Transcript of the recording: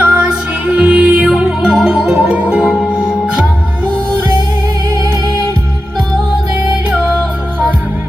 마시오. 강물에 떠내려간.